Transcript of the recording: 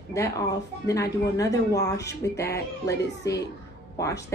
that off. Then I do another wash with that, let it sit, wash